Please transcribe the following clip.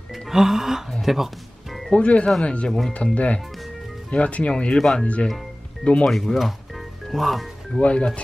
아, 네. 대박. 호주에서는 이제 모니터인데 얘 같은 경우는 일반 이제 노멀이고요. 와. 이 아이 같은